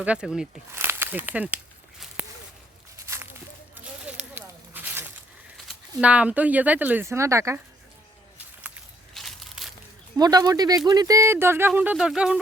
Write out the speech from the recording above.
গাছ এগুনিতে দেখছেন নাম তো হিয়ে যাইতে লইছে না ঢাকা। মোটামুটি বেগুনিতে 10 গা 15 10 গা।